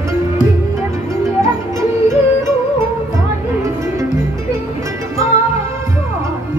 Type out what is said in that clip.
偏偏起舞在心边。